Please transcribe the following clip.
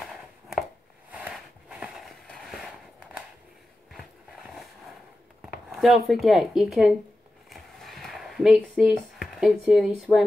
Don't forget, you can mix this into the swim.